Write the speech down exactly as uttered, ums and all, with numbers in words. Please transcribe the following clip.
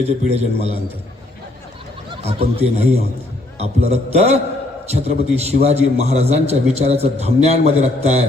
पिढ्या जन्माला आणतात. आपण ते नाही आहोत. आपलं रक्त छत्रपती शिवाजी महाराजांच्या विचाराचं धमन्यांमध्ये रक्त आहे.